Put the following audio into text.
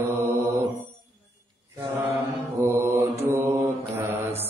Saṅgho dukkhassa